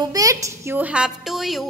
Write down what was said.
It you have to.